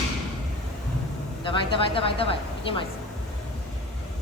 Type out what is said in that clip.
Давай, давай, давай, давай. Піднімайся.